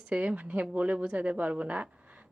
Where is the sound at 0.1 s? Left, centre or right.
Right.